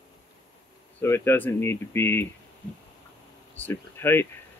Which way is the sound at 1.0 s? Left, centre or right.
Centre.